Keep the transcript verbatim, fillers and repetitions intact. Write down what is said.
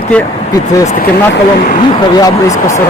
Під з таким нахилом їхав я близько.